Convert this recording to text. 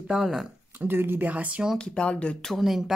Parle de libération, qui parle de tourner une page.